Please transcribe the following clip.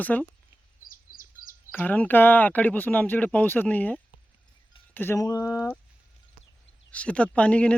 असेल, कारण का आखाडीपासून आमच्याकडे पाऊसच नाही आहे, त्याच्यामुळं शेतात पाणी घेणे.